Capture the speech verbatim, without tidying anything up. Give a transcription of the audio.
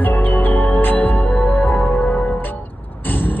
(no speech)